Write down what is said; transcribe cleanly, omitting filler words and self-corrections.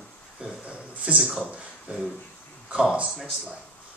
physical cause. Next slide.